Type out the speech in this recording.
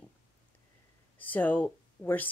So we're